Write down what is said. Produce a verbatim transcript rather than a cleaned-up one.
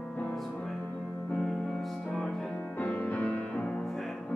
as when we started. Then.